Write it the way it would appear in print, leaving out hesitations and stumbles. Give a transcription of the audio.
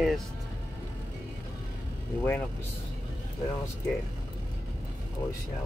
Y bueno, pues esperemos que hoy sea.